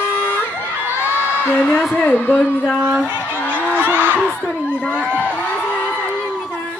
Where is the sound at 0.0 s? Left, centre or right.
Left.